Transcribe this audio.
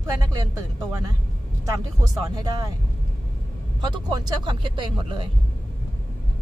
เพื่อนนักเรียนตื่นตัวนะจำที่ครูสอนให้ได้ เพราะทุกคนเชื่อความคิดตัวเองหมดเลย